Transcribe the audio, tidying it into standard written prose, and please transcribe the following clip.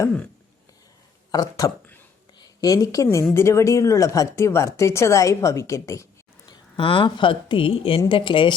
അർത്ഥം: എനിക്ക് നിന്തിരുവടിയിലുള്ള ഭക്തി വർദ്ധിച്ചതായി ഭവിക്കട്ടെ. ആ ഭക്തി എന്റെ ക്ലേശ.